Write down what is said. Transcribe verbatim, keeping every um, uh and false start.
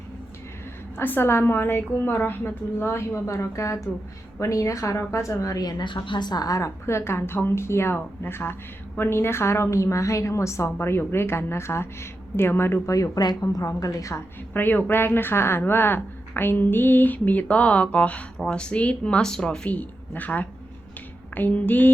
อัสสลามุอะลัยกุมวะเราะห์มะตุลลอฮิวะบะเราะกาตุฮ์วันนี้นะคะเราก็จะมาเรียนนะคะภาษาอาหรับเพื่อการท่องเที่ยวนะคะ วันนี้นะคะเรามีมาให้ทั้งหมด สอง ประโยคด้วยกันนะคะ เดี๋ยวมาดูประโยคแรกพร้อมๆกันเลยค่ะ ประโยคแรกนะคะอ่านว่า عندي بطاقة رصيد مصرفي นะคะ عندي.